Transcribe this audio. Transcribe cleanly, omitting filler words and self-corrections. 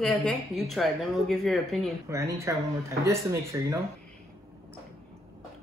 Okay, you try it, then we'll give your opinion. Wait, I need to try one more time just to make sure, you know?